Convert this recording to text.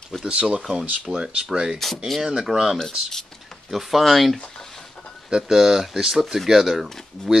With the silicone spray and the grommets, you'll find that they slip together.